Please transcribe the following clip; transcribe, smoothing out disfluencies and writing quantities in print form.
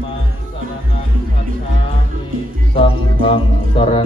Dhammaṃ saraṇaṃ gacchāmi. Saṅghaṃ saraṇaṃ